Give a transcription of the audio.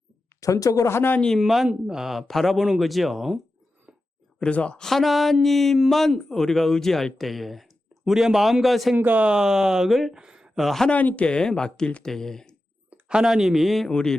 전적으로 하나님만 바라보는 거죠. 그래서 하나님만 우리가 의지할 때에, 우리의 마음과 생각을 하나님께 맡길 때에 하나님이 우리를